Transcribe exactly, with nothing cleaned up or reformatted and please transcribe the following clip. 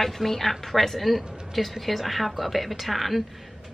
For me at present, just because I have got a bit of a tan.